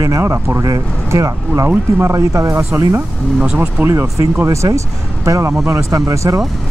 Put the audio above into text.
Viene ahora, porque queda la última rayita de gasolina, nos hemos pulido 5 de 6, pero la moto no está en reserva.